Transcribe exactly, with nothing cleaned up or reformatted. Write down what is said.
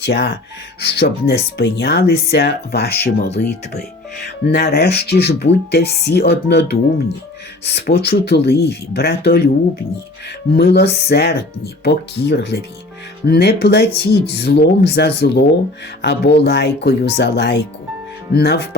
Щоб не спинялися ваші молитви. Нарешті ж будьте всі однодумні, спочутливі, братолюбні, милосердні, покірливі. Не платіть злом за зло або лайкою за лайку. Навпаки,